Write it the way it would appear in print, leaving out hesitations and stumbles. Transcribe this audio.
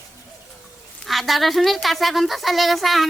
আদা রসুনের কাঁচা গন্ধ চলে গেছে। এখন।